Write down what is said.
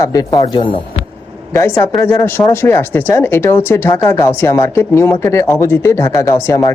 Update পাওয়ার জন্য। Guys, আপনারা যারা সরাসরি আসতে চান, এটা হচ্ছে ঢাকা গাউসিয়া মার্কেট, নিউ মার্কেটের অপোজিটে ঢাকা গাউসিয়া।